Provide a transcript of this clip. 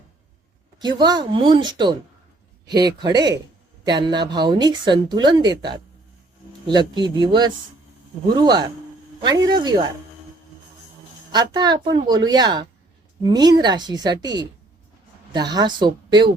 किंवा मूनस्टोन. हे खडे त्यांना भावनिक संतुलन देतात. लकी दिवस गुरुवार आणि रविवार. आता आपण बोलूया मीन राशीसाठी 10 सोपे.